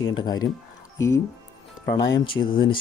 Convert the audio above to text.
ചെയ്യേണ്ട കാര്യം, ഈ പ്രാണായാമം ചെയ്തതിന്.